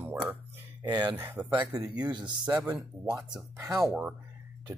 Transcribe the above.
And the fact that it uses 7 watts of power to